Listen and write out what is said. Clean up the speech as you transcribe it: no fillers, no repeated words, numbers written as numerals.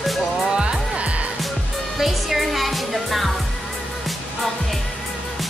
Place your hand in the mouth. Okay.